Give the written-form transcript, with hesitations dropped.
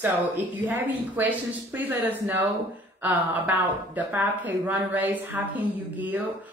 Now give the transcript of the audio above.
So if you have any questions, please let us know about the 5K run race. How can you give?